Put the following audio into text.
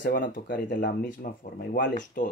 Se van a tocar y de la misma forma, iguales todos.